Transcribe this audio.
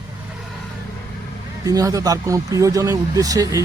তিনি হয়তো তার কোনো প্রিয়জনের উদ্দেশ্যে এই